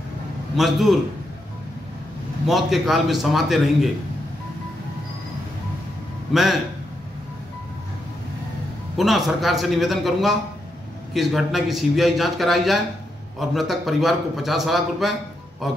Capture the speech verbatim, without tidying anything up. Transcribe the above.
मजदूर मौत के काल में समाते रहेंगे। मैं पुनः सरकार से निवेदन करूंगा कि इस घटना की C B I जांच कराई जाए और मृतक परिवार को पचास लाख रुपए और।